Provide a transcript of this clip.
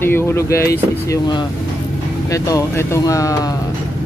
Ihulog guys is yung itong.